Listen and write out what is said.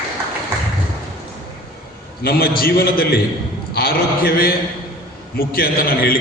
ನಮ್ಮ ಜೀವನದಲ್ಲಿ ಆರೋಗ್ಯವೇ ಮುಖ್ಯ ಅಂತ ನಾನು ಹೇಳಿ.